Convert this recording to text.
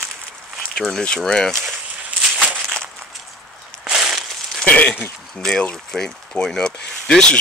Let's turn this around. Nails are pointing up. This is